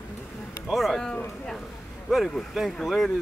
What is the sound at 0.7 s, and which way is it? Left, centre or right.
Speech, centre.